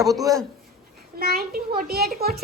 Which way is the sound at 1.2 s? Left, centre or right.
Right.